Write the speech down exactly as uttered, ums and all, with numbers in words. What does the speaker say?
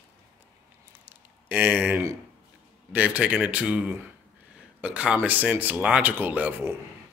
And they've taken it to a common sense, logical level.